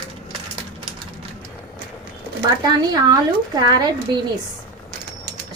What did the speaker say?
బఠానీ, ఆలు, carrot, beans.